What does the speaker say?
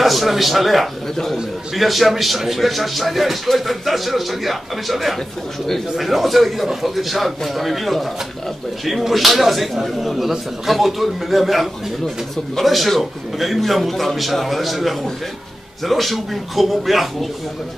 של המשלח. בגלל שהשליח יש לו את הדעת של השליח, המשלח. אני לא רוצה להגיד המחלוקת שם, כמו שאתה מבין אותה, שאם הוא משלח אז כמותו מלא 100%. ודאי שלא. וגם אם הוא ימות המשלח, ודאי שלא יחול, כן? זה לא שהוא במקומו 100%.